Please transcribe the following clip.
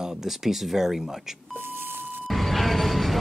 this piece very much.